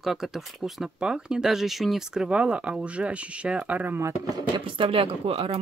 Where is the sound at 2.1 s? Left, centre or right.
Centre.